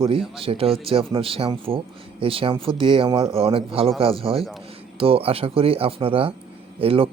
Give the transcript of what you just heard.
করি, সেটা হচ্ছে আপনার শ্যাম্পু। এই শ্যাম্পু দিয়ে আমার অনেক ভালো কাজ হয়। তো আশা করি আপনারা এই।